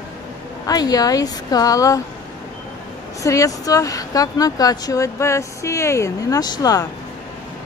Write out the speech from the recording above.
А я искала средства, как накачивать бассейн, и нашла.